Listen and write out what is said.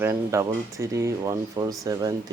733147।